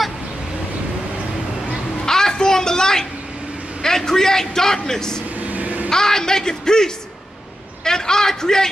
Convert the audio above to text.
I form the light and create darkness. I maketh peace and I create